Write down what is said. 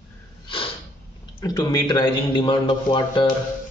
To meet rising demand of water.